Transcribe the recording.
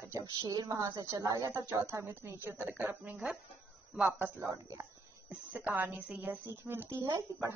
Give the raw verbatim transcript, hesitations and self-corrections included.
जब शेर वहां से चला गया तब चौथा मित्र नीचे उतरकर अपने घर वापस लौट गया। इस कहानी से यह सीख मिलती है कि पढ़ाई।